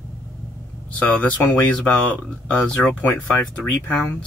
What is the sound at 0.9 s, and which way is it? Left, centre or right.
Speech, centre.